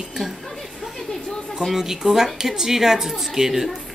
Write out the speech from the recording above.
小麦粉はケチらずつける。